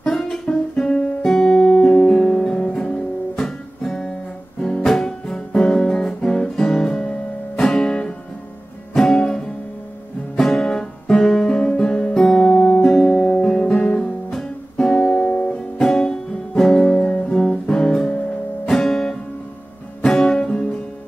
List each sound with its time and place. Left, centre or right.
0.0 s guitar: centre
4.6 s guitar: centre
8.9 s music: centre
20.2 s music: centre